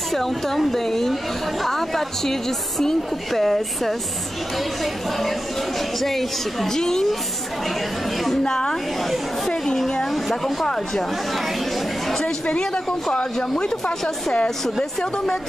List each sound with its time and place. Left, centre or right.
0.1 s a woman's voice: centre
8.5 s a woman's voice: centre
10.0 s a woman's voice: centre
11.3 s a sound: centre
13.1 s speech: left
14.6 s a woman's voice: centre